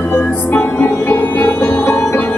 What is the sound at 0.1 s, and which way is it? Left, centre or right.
Music, left.